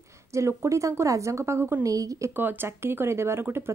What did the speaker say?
ଯେ ଲୋକଟି ତାଙ୍କୁ ରାଜାଙ୍କ ପାଖକୁ ନେଇ ଏକ ଚାକିରି କରେଇଦେବାର ଗୋଟେ।